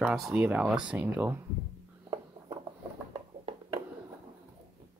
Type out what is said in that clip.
Monstrosity of Alice Angel.